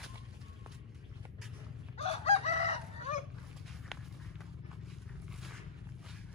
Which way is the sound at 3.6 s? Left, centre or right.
Centre.